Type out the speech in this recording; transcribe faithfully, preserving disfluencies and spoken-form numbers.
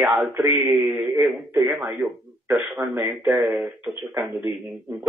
Altri è un tema, io personalmente sto cercando di, in, in